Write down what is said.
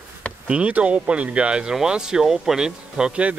You need to open it, guys, and once you open it, okay,